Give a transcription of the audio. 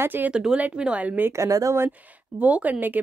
चाहिए तो do let me know, I will make another one. वो करने के।